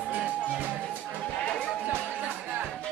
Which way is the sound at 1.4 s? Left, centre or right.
Left.